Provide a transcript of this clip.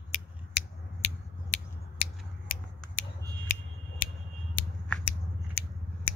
(no speech)